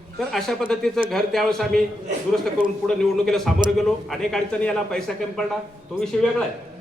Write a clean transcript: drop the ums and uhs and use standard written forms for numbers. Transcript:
तर अशा पद्धतीचं घर त्यावेळेस आम्ही दुरुस्त करून पुढे निवडणुकीला सामोरं गेलो. अनेक अडचणी आला, पैसा कमी पडला, तो विषय वेगळा आहे.